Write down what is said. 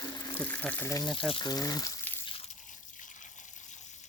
ขุดผักกันแล้วนะครับผม